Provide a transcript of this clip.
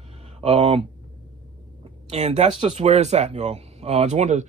And that's just where it's at, y'all. I just wanted to